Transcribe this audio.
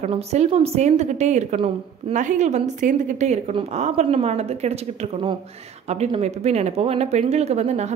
இருக்கணும், செல்வம் சேர்ந்துக்கிட்டே இருக்கணும், நகைகள் வந்து சேர்ந்துக்கிட்டே இருக்கணும், ஆபரணமானது கிடைச்சிக்கிட்டு இருக்கணும் அப்படின்னு நம்ம எப்பவுமே நினைப்போம். ஏன்னா பெண்களுக்கு வந்து நகை.